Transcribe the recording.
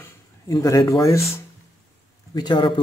In the red wires which are